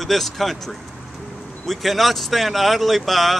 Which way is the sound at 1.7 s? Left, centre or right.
Centre.